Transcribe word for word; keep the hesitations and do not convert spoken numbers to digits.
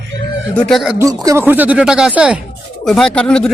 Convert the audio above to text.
দু টাকা দু কেউ খুচরা দুটো টাকা আছে? ওই ভাই কার্টুনে দুটো।